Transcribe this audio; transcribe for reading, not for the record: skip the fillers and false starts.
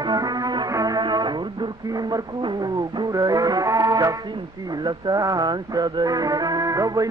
Durdurkii markuu guray, daaqsintii la saansaday.